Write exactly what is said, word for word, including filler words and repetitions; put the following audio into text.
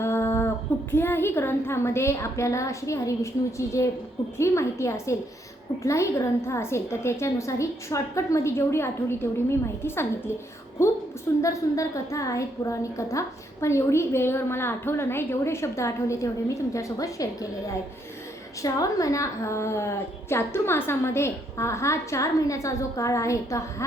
कुठल्याही ग्रंथामध्ये आपल्याला श्री हरिविष्णूची जे कुठली माहिती असेल, कुठलाही ग्रंथ असेल, तर त्याच्यानुसार ही शॉर्टकटमध्ये जेवढी आठवली तेवढी मी माहिती सांगितली. खूप सुंदर सुंदर कथा आहेत, पुराणिक कथा, पण एवढी वेळेवर मला आठवलं नाही. जेवढे शब्द आठवले तेवढे मी तुमच्यासोबत शेअर केलेले आहेत. श्रावण महिना, चातुर्मासामध्ये हा हा चार महिन्याचा जो काळ आहे, तर हा.